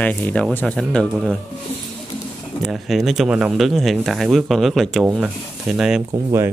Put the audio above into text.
Thì đâu có so sánh được mọi người. Dạ, thì nói chung là nòng đứng hiện tại quý con rất là chuộng nè. Thì nay em cũng về.